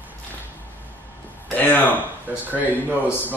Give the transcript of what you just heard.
Damn. That's crazy. You know it's